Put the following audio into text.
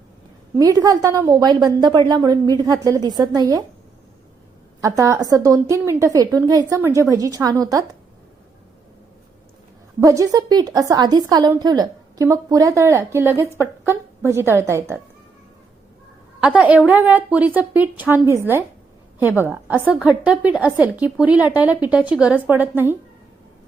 मीठ घालताना मोबाईल बंद पडला म्हणून मीठ घातलेलं दिसत नाहीये. आता असं 2-3 मिनिटं फेटून घ्यायचं म्हणजे भजी छान होतात. भजीचं पीठ असं आधीच कालवून ठेवलं की मग पुऱ्या तळल्या की लगेच पटकन भजी तळता येतात. आता एवढ्या वेळात पुरीचं पीठ छान भिजलंय. हे बघा, असं घट्ट पीठ असेल की पुरी लाटायला पिठाची गरज पडत नाही.